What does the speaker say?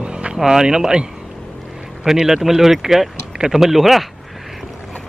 Ha, ni nampak ni. Ni lah Temerloh dekat Temerloh lah.